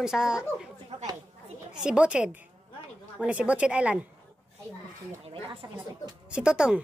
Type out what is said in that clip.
Sa si Boched. Muna si Boched Island. Si Totong.